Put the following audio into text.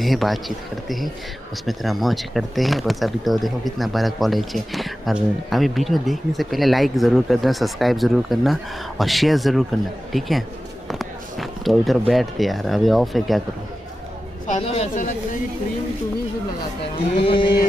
हैं, बातचीत करते हैं, उसमें थोड़ा मौज करते हैं। बस अभी तो देखो कितना बड़ा कॉलेज है। और अभी वीडियो देखने से पहले लाइक ज़रूर करना, सब्सक्राइब ज़रूर करना और शेयर ज़रूर करना, ठीक है। तो अभी थोड़ा बैठते यार, अभी ऑफ है, क्या करूँ। ऐसा लगता है कि क्रीम तुम ही सिर्फ लगाता है।